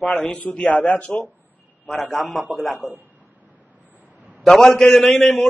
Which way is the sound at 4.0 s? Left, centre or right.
Right.